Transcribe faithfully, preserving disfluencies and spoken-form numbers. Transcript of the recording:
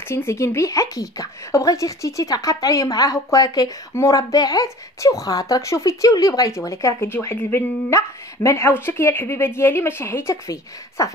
أختي نزين بيه كيكة. بغيتي أختي تي تقطعي معاه هكاك مربعات تي وخاطرك، شوفي تي واللي بغيتي، ولكن راه كتجي واحد البنه ما نعاودشك يا الحبيبة ديالي، ما شهيتك فيه. صافي.